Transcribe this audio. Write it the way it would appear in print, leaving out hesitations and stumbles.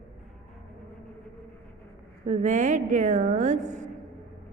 Where does